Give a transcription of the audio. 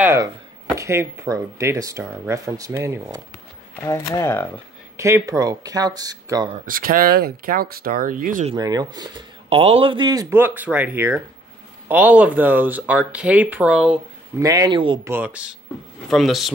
Have Kaypro DataStar Reference Manual. I have Kaypro Calcstar User's Manual. All of these books right here, all of those are Kaypro manual books from the